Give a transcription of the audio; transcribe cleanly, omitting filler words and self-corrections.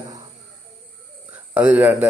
അത് രണ്ട്.